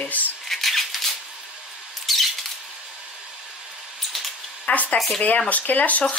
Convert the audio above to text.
Hasta que veamos que las hojas